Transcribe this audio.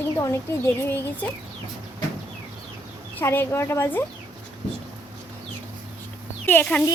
কিন্তু অনেকটাই দেরি হয়ে গেছে, 11:30 বাজে। এখান দিয়ে।